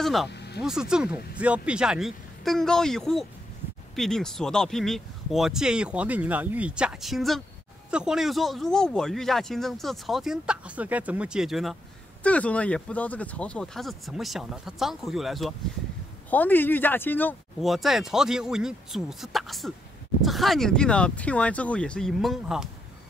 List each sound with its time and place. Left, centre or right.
0.0 s speech: centre
0.3 s a sound: left
0.6 s speech: centre